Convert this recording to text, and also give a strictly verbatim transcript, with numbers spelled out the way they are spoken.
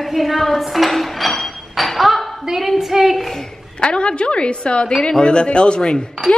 Okay, now let's see. Oh, they didn't take, I don't have jewelry, so they didn't really Oh, they left Elle's ring.